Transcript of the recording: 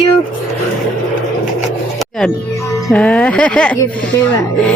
You. Good.